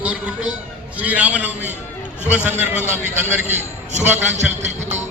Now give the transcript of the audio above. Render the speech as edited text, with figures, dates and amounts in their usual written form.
కోరుకుంటూ శ్రీరామనవమి శుభ సందర్భంగా మీకు అందరికీ శుభాకాంక్షలు తెలుపుతూ.